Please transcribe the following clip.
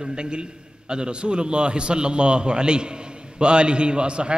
ഉണ്ടെങ്കിൽ അത് റസൂലുള്ളാഹി സ്വല്ലല്ലാഹു അലൈഹി വആലിഹി വഅസ്ഹാബിഹി.